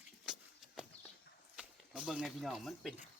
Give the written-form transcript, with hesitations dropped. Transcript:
มาเบิ่งในพี่น้อง มันเป็น